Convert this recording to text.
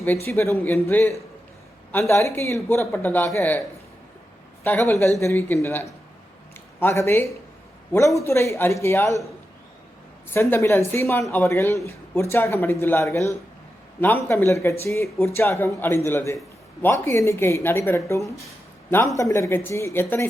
வெற்றி பெறும் என்று அந்த அறிக்கையில் கூறப்பட்டதாக தகவல்கள் தெரிவிக்கின்றன. ஆகவே உளவுத்துறை அறிக்கையால் செந்தமிழன் சீமான் அவர்கள் உற்சாகம் அடைந்துள்ளார்கள். நாம் தமிழர் கட்சி உற்சாகம் அடைந்துள்ளது. வாக்கு எண்ணிக்கை நடைபெறட்டும். நாம் தமிழர் கட்சி எத்தனை